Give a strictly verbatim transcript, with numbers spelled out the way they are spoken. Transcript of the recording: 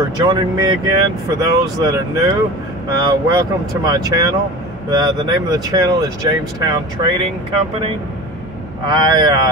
For joining me again. For those that are new, uh, welcome to my channel. Uh, the name of the channel is Jamestown Trading Company. I uh,